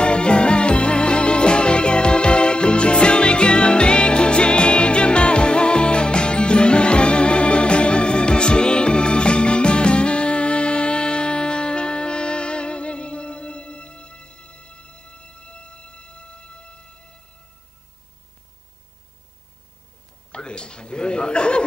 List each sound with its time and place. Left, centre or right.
0.0 s music: left
20.2 s chuckle: left